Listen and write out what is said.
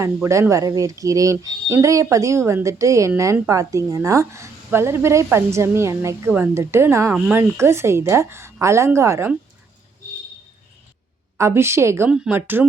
அன்புடன் வரவேற்கிறேன். இன்றைய பதிவு வந்துட்டு என்னன்னு பார்த்தீங்கன்னா, வளர்பிறை பஞ்சமி அன்னைக்கு வந்துட்டு நான் அம்மனுக்கு செய்த அலங்காரம், அபிஷேகம் மற்றும்.